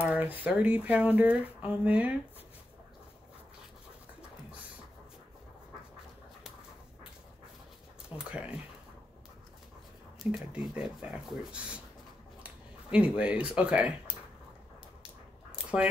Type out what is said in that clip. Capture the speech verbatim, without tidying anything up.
Our thirty pounder on there. Goodness. Okay. I think I did that backwards. Anyways, okay. Clamp.